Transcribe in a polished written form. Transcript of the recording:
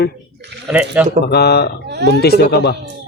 Ale, daw. Baka buntis daw ka ba?